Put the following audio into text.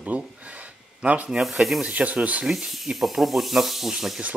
Был. Нам необходимо сейчас ее слить и попробовать на вкус, на кислоту.